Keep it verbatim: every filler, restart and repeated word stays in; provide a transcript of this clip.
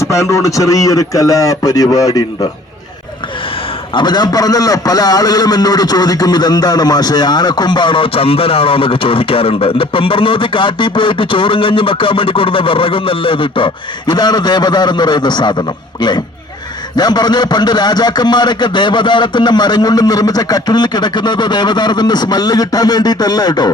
കൊണ്ട് ചെറിയൊരു കലാപരിപാടി ഉണ്ട്. അപ്പൊ ഞാൻ പറഞ്ഞല്ലോ, പല ആളുകളും എന്നോട് ചോദിക്കും, ഇതെന്താണ് മാഷെ, ആനക്കൊമ്പാണോ ചന്ദനാണോ എന്നൊക്കെ ചോദിക്കാറുണ്ട്. എന്റെ പെമ്പർനോത്തി കാട്ടി പോയിട്ട് ചോറും കഞ്ഞും വെക്കാൻ വേണ്ടി കൊടുത്ത വിറകൊന്നല്ല ഇത് കേട്ടോ. ഇതാണ് ദേവദാർ എന്ന് പറയുന്ന സാധനം, അല്ലേ? ഞാൻ പറഞ്ഞു, പണ്ട് രാജാക്കന്മാരൊക്കെ ദേവതാരത്തിന്റെ മരം കൊണ്ട് നിർമ്മിച്ച കട്ടിലിൽ കിടക്കുന്നത് ദേവതാരത്തിന്റെ സ്മെല്ല് കിട്ടാൻ വേണ്ടിയിട്ടല്ല കേട്ടോ.